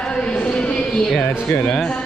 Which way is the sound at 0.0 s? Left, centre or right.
Centre.